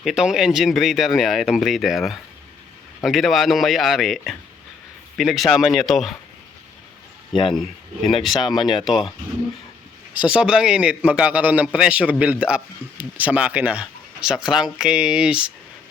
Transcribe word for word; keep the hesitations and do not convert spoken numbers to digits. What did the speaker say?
Itong engine breather niya, itong breather, ang ginawa nung may-ari, pinagsama niya to. Yan, pinagsama niya to. Sa sobrang init, magkakaroon ng pressure build up sa makina. Sa crankcase,